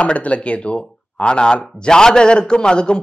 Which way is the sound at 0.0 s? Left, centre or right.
Left.